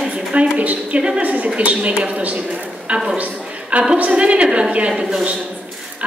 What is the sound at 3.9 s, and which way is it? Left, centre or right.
Speech, right.